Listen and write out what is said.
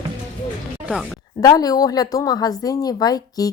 Так. Далі огляд у магазині Вайкікі.